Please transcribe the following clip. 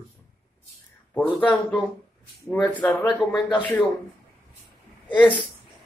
Por lo tanto, nuestra recomendación es